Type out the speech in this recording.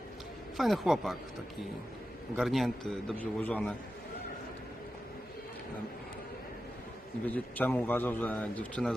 Fajny chłopak, taki ogarnięty, dobrze ułożony. Nie wiedzieć czemu uważał, że dziewczynę.